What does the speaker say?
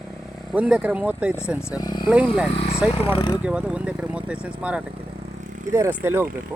1 ಎಕರೆ 35 cents plain land, site ಮಾಡೋದು ಯೋಗ್ಯವಾದ 1 ಎಕರೆ 35 sense ಮಾರಾಟಕ್ಕಿದೆ. ಇದೇ ರಸ್ತೆಯಲ್ಲಿ ಹೋಗಬೇಕು.